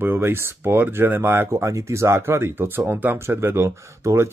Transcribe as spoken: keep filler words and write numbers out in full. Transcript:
Bojový sport, že nemá jako ani ty základy. To, co on tam předvedl, tohle.